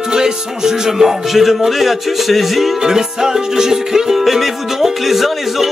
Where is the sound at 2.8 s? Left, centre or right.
Centre.